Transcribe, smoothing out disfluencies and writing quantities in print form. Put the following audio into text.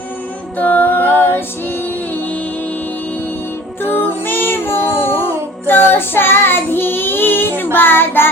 অসীম। তুমি মুক্ত স্বাধীন বাধা।